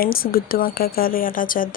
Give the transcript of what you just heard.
Friends, గుత్తి వంకాయ curry ఎలా చేద్దాం?